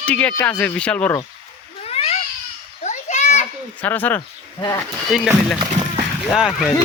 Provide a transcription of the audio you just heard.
ঠিক একটা আছে বিশাল বড়। সারো সারো। ইন্নালিল্লাহ।